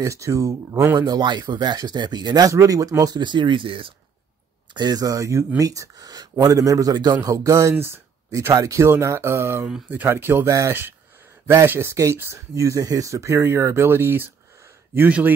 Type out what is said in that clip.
Is to ruin the life of Vash the Stampede. And that's really what most of the series is. You meet one of the members of the Gung Ho Guns. They try to kill Vash. Vash escapes using his superior abilities. Usually